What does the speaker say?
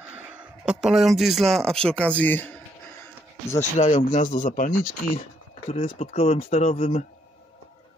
Odpalają diesla, a przy okazji zasilają gniazdo zapalniczki, które jest pod kołem sterowym.